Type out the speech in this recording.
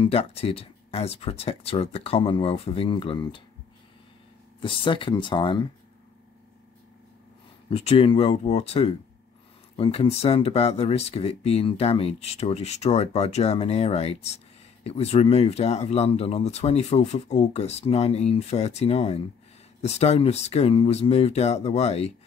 Inducted as Protector of the Commonwealth of England. The second time was during World War II, when concerned about the risk of it being damaged or destroyed by German air raids, it was removed out of London on the 24th of August 1939. The Stone of Scone was moved out of the way.